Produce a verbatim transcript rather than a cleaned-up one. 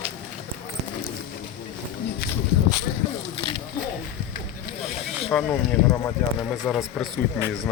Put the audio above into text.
Шановні громадяни, ми зараз присутні.